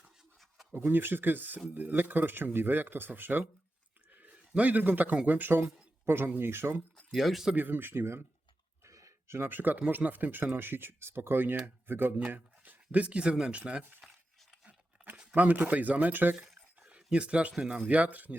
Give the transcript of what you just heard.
Ogólnie wszystko jest lekko rozciągliwe, jak to softshell. No i drugą taką głębszą, porządniejszą. Ja już sobie wymyśliłem, że na przykład można w tym przenosić spokojnie, wygodnie dyski zewnętrzne. Mamy tutaj zameczek, nie straszny nam wiatr, nie.